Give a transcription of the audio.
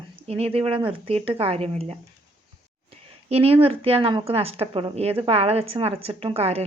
ഇനി ഇതിവിടെ നിർത്തിയിട്ട് കാര്യമില്ല. ഇനിയും നിർത്തിയാൽ നമുക്ക് നഷ്ടപ്പെടും. ഏത് പാള വെച്ച് മറച്ചിട്ടും കാര്യമില്ല.